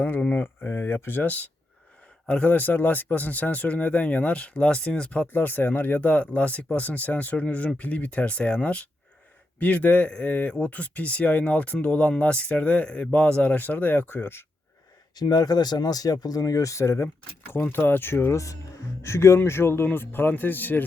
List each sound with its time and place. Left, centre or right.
0.3 s speech: left
15.3 s speech: left
17.5 s speech: left